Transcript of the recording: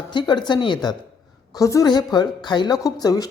आर्थिक अडचणी येतात. खजूर हे फळ खायला खूप चविष्ट.